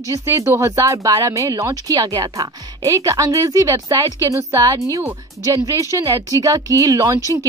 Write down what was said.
जिसे 2012 में लॉन्च किया गया था। एक अंग्रेजी वेबसाइट के अनुसार न्यू जनरेशन एर्टिगा की लॉन्चिंग के